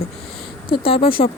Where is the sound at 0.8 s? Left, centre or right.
Left.